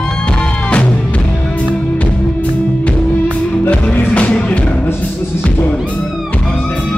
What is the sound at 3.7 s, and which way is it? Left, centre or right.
Music, left.